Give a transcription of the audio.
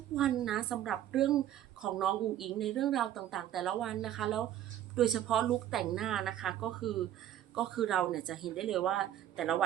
วันนะสำหรับเรื่องของน้องอุ๋งอิ๋งในเรื่องราวต่างๆ แต่ละวันนะคะ แล้วโดยเฉพาะลุคแต่งหน้านะคะก็คือเราเนี่ยจะเห็นได้เลยว่าแต่ละวัน